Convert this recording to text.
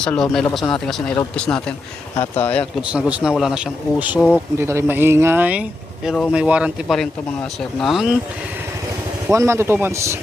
Sa loob, nailabas na natin kasi na-road test natin. At ayan, goods na goods na, wala na siyang usok, hindi na rin maingay. Pero may warranty pa rin to mga sir ng 1 month to 2 months.